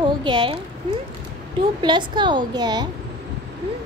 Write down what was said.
हो गया है, 2+ का हो गया है।